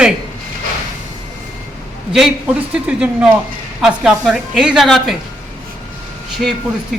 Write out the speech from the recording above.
যেই পরিস্থিতির জন্য আজকে আপনার এই জায়গাতে, সেই পরিস্থিতি।